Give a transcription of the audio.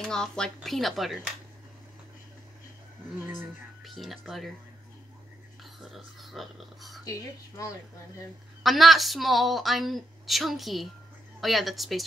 Off like peanut butter. Peanut butter. Dude, you're smaller than him. I'm not small, I'm chunky. Oh yeah, that's space.